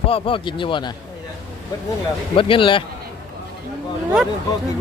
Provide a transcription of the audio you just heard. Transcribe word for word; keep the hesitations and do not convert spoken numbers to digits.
พ่อพ่อกินอยู่บ่น่ะ เบิดเงินแล้ว เบิดเงินเลย พ่อพ่อกิน.